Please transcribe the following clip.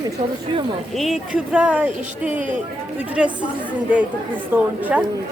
Çalışıyor mu? İyi Kübra işte ücretsiz izindeydi kız doğunca.